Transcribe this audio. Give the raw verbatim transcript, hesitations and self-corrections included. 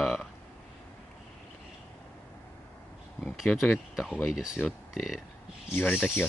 もう気をつけた方がいいですよって言われた気が。